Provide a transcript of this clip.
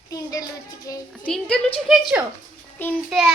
তিনটে লুচি খেয়েছি। তিনটে লুচি খেয়েছো? তিনটে।